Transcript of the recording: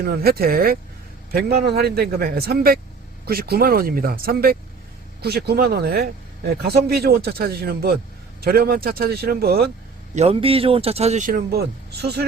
혜택 100만원 할인된 금액 399만원입니다. 399만원에 가성비 좋은 차 찾으시는 분, 저렴한 차 찾으시는 분, 연비 좋은 차 찾으시는 분, 수수료.